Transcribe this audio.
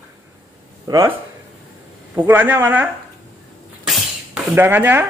Terus pukulannya mana? Tendangannya?